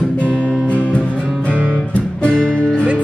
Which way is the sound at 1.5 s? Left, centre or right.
Right.